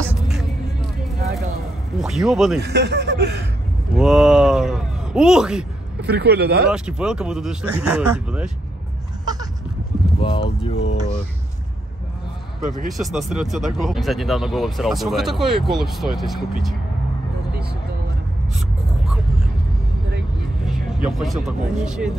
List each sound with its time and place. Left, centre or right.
2.0 s speech: centre
2.6 s speech: right
3.9 s speech: centre
5.9 s speech: right
6.7 s speech: centre
9.2 s goat: centre
10.2 s speech: centre
12.6 s speech: right
12.9 s speech: centre
20.6 s speech: centre